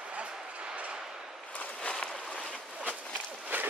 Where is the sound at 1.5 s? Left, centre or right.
Left.